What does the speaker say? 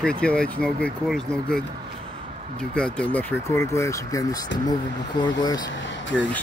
Rear taillight's no good, quarter's no good. You've got the left rear quarter glass. Again, this is the movable quarter glass. Where we